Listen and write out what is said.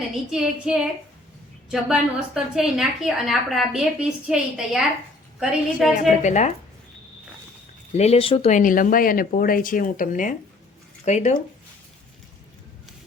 નીચે એક છે જબ્બાનું અસ્તર છે એ નાખી અને આપણે આ બે પીસ છે એ તૈયાર કરી લીધા છે. આપણે પહેલાં લઈ લેશું તો એની લંબાઈ અને પહોળાઈ છે હું તમને કહી દઉં.